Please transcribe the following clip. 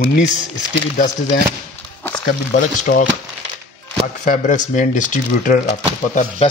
19, इसके भी 10 डिज़ाइन, इसका भी बल्क स्टॉक। हक fabrics main distributor, आपको पता है।